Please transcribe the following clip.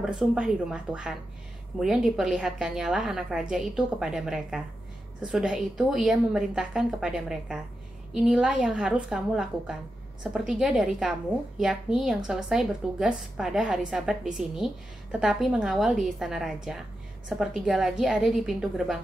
Bersumpah di rumah Tuhan. Kemudian diperlihatkannya lah anak raja itu kepada mereka. Sesudah itu ia memerintahkan kepada mereka, "Inilah yang harus kamu lakukan. Sepertiga dari kamu, yakni yang selesai bertugas pada hari Sabat di sini, tetapi mengawal di istana raja. Sepertiga lagi ada di pintu gerbang.